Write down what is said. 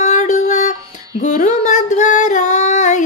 ಮಾಡುವ ಗುರು ಮಧ್ವರಾಯ.